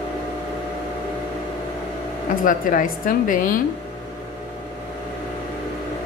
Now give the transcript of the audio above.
As laterais também.